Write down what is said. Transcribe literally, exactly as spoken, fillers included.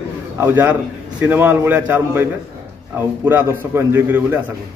ଆଉ ଯାହାର cinema hall ଭଳିଆ ଚାର୍ମ ପାଇବେ ଆଉ ପୁରା ଦର୍ଶକ ଏନ୍ଜୟ କରିବେ ବୋଲି ଆଶା କରୁଛି।